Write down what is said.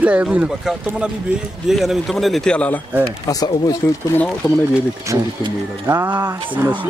Baka tomona bibi yana tomona lete alala. Asa obo tomona bibi lete. Ah. Tomona.